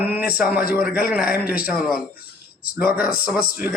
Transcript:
అన్ని సామాజిక వర్గాలకు న్యాయం చేసినారు వాళ్ళు. లోకసభ స్పీకర్.